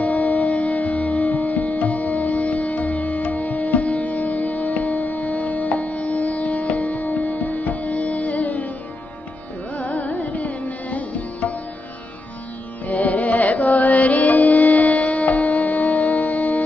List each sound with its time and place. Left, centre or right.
0.0 s music: left
9.8 s music: left
12.8 s music: left